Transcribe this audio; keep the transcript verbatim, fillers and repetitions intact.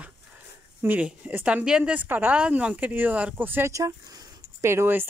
Mire, están bien descaradas, no han querido dar cosecha, pero esta